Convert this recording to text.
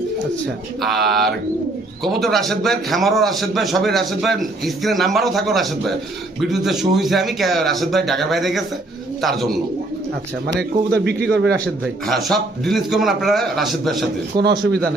আচ্ছা। আর কবুতর রাশেদ ভাইয়ের, খামারও রাশেদ ভাই, সবই রাশেদ ভাই, স্ক্রিনের নাম্বারও থাকো রাশেদ ভাই। ভিডিওতে শো হয়েছে আমি, রাশেদ ভাই ঢাকার বাইরে গেছে তার জন্য। আচ্ছা, মানে কবুতর বিক্রি করবে রাশেদ ভাই? হ্যাঁ, সব ডিলিংস করবেন আপনারা রাশেদ ভাইয়ের সাথে, কোনো অসুবিধা নেই।